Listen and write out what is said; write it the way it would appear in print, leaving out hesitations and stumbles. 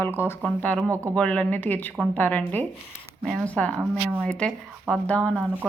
కోసుకుంటారు, మొక్కుబడులన్నీ తీర్చుకుంటారండి. మేము అయితే వద్దామని అనుకున్నాం.